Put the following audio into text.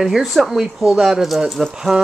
And here's something we pulled out of the pond.